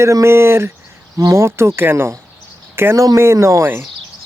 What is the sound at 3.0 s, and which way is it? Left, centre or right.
Speech, right.